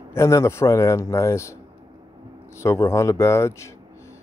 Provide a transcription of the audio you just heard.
And then the front end, nice silver Honda badge.